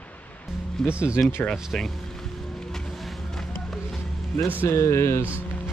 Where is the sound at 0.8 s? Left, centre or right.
Centre.